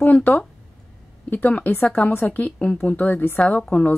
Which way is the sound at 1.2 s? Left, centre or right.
Left.